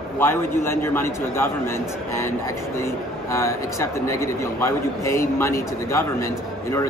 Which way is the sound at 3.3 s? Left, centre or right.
Centre.